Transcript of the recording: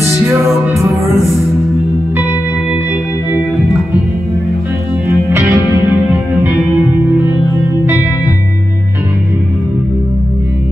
Your birth.